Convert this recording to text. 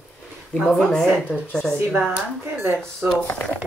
Ma movimento, eccetera. Si va anche verso